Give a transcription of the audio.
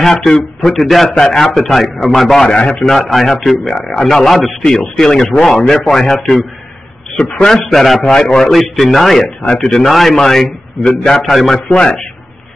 Have to put to death that appetite of my body. I'm not allowed to steal. Stealing is wrong. Therefore, I have to suppress that appetite, or at least deny it. I have to deny the appetite of my flesh.